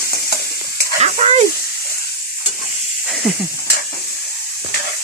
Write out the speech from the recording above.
Apay!